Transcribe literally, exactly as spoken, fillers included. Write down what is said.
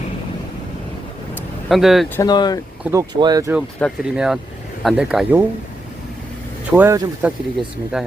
형들 채널 구독, 좋아요 좀 부탁드리면 안 될까요? 좋아요 좀 부탁드리겠습니다.